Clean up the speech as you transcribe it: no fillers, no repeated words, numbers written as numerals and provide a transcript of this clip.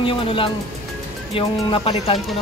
Yung ano lang, yung napalitan ko.